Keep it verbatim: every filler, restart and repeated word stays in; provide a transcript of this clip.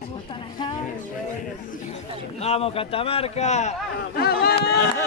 ¡Vamos, Catamarca!